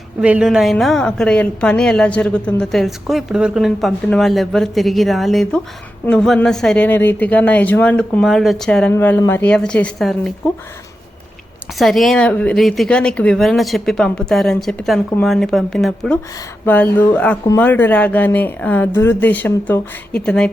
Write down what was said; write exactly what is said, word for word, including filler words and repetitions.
వెళ్ళు నాయనా, అక్కడ పని ఎలా జరుగుతుందో తెలుసుకో. ఇప్పటి వరకు నేను పంపిన వాళ్ళు ఎవ్వరు తిరిగి రాలేదు. నువ్వన్నా సరైన రీతిగా నా యజమానుడు కుమారుడు వచ్చారని వాళ్ళు మర్యాద చేస్తారు, నీకు సరైన రీతిగా నీకు వివరణ చెప్పి పంపుతారని చెప్పి తన కుమారుని పంపినప్పుడు వాళ్ళు ఆ కుమారుడు రాగానే దురుద్దేశంతో ఇతని.